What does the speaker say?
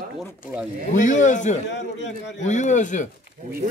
Kuyuözü. Kuyu özü.